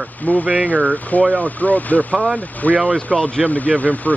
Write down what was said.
moving or koi outgrow their pond, we always call Jim to give him first.